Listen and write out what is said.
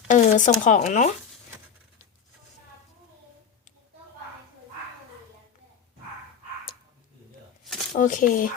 ส่งของเนาะ โอเค